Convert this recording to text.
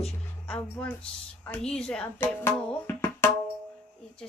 And once I use it a bit more, it just